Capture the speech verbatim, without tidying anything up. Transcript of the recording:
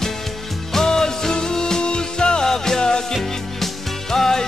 O zu sa biakin.